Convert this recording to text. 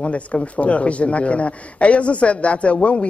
One that's coming from Christian Akina. I also said that when we